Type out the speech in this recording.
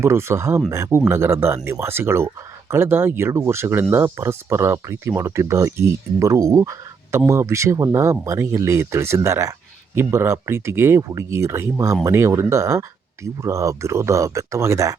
ಇಬ್ಬರು ಸಹ ಮೆಹಬೂಬ್ ನಗರದ ನಿವಾಸಿಗಳು. ಕಳೆದ 2 ವರ್ಷಗಳಿಂದ ಪರಸ್ಪರ ಪ್ರೀತಿ ಮಾಡುತ್ತಿದ್ದ ಈ ಇಬ್ಬರು ತಮ್ಮ ವಿಷಯವನ್ನು ಮನೆಯಲ್ಲಿ ತಿಳಿಸಿದ್ದಾರೆ. ಇಬ್ಬರ ಪ್ರೀತಿಗೆ ಹುಡುಗಿ ರಹೀಮಾ ಮನೆಯವರಿಂದ ತೀವ್ರ ವಿರೋಧ ವ್ಯಕ್ತವಾಗಿದೆ.